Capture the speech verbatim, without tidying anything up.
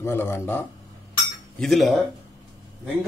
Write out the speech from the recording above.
மேலே வேண்டாம். இதில் வெங்காயம்.